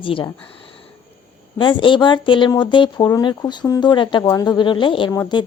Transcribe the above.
জিরা। ব্যাস, এইবার তেলের মধ্যে ফোড়নের খুব সুন্দর একটা গন্ধ বেরোলে এর মধ্যে।